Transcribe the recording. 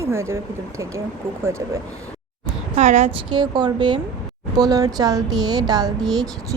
হয়ে যাবে, ভিতর থেকে কুক হয়ে যাবে। আর আজকে করবে পোলাওর চাল দিয়ে ডাল দিয়ে খিচুড়ি।